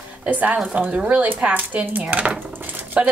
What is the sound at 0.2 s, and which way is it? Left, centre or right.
A woman's voice, right.